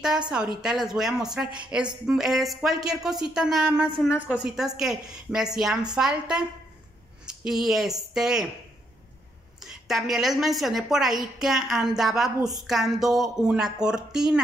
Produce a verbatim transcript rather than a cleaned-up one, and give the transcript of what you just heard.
Ahorita les voy a mostrar. Es, es cualquier cosita, nada más unas cositas que me hacían falta. Y este, también les mencioné por ahí que andaba buscando una cortina.